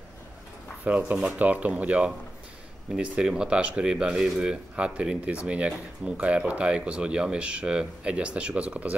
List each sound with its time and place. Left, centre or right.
0.8 s speech: right